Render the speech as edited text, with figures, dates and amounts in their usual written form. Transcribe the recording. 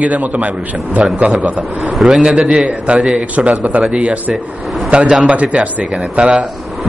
রোহিঙ্গাদের মতো মাইগ্রেশন, ধরেন কথার কথা, রোহিঙ্গাদের যে তারা যে এক্সোডাস বা তারা যে আসছে, তারা যান বাঁচাতে আসছে এখানে, তারা।